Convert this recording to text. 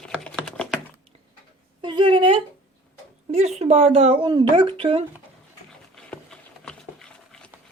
Üzerine bir su bardağı un döktüm.